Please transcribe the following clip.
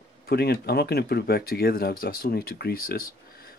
Putting it, I'm not going to put it back together now because I still need to grease this.